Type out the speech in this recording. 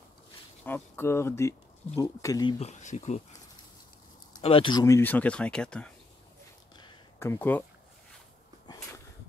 Encore des beaux calibres, c'est quoi? Ah bah toujours 1884. Hein. Comme quoi.